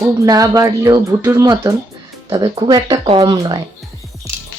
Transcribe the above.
খুব না বাড়লেও ভুটুর মতন, তবে খুব একটা কম নয়।